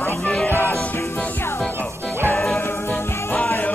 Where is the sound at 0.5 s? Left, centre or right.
Left.